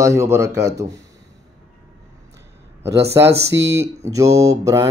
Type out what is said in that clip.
वबरकातुहू। रसासी जो ब्रांड।